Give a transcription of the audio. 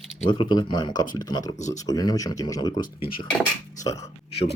Викрутили, маємо капсуль-детонатор з сповільнювачем, який можна використати в інших сферах. Щоб